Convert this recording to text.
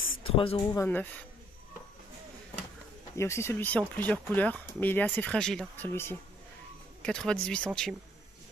3,29 €. Il y a aussi celui-ci en plusieurs couleurs, mais il est assez fragile, hein, celui-ci. 98 centimes.